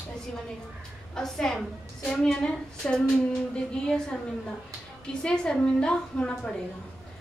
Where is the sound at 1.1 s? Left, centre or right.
Centre.